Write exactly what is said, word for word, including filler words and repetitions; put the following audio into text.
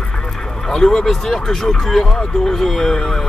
Alors le web S D R que j'ai au Q R A, dont, euh,